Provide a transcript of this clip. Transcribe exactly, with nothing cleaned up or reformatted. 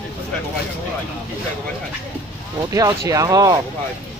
佛跳墙哦。